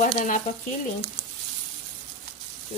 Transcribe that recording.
Guardanapo aqui limpo.